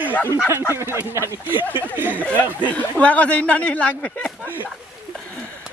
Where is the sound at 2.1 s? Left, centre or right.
Left.